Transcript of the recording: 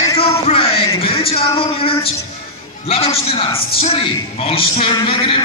Make or break, być albo nie być. Dla Wolsztyna strzeli, Wolsztyn wygrywa.